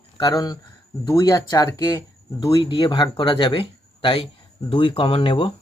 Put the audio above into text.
কারণ 2 আর 4কে 2 দিয়ে ভাগ করা যাবে, তাই 2 কমন নেব।